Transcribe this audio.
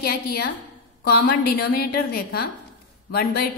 क्या किया, common denominator देखा, 1 by